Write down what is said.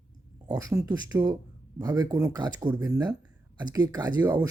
অসন্তুষ্টভাবে কোনো কাজ করবেন না। আজকে কাজে অবশ্য।